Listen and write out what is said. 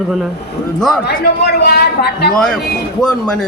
North নয় কোন মানে?